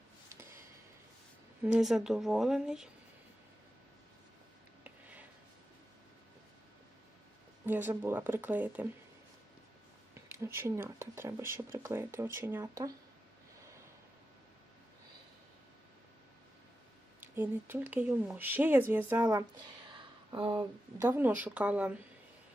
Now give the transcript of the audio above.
Незадоволений. Я забула приклеїти оченята. Треба ще приклеїти оченята. І не тільки йому. Ще я зв'язала, давно шукала.